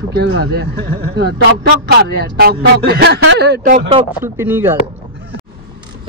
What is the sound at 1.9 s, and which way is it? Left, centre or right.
Speech, right.